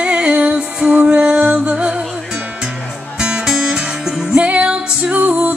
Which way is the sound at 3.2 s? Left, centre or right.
Centre.